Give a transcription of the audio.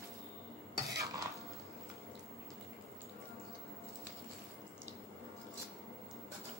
(no speech)